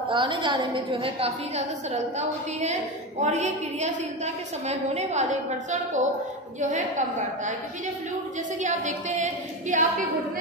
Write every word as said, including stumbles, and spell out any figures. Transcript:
आने जाने में जो है काफ़ी ज़्यादा सरलता होती है और ये क्रियाशीलता के समय होने वाले घर्षण को जो है कम करता है। क्योंकि जब फ्लूइड, जैसे कि आप देखते हैं कि आपके घुटने।